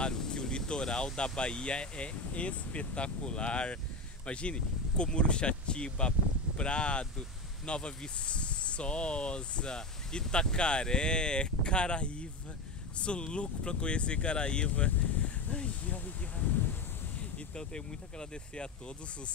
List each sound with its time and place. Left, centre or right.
0.0 s speech: left
17.6 s speech: centre